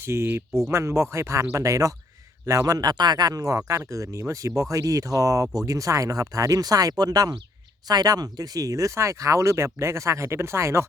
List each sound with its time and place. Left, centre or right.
0.0 s speech: right
1.5 s speech: right
2.5 s speech: right
3.7 s speech: right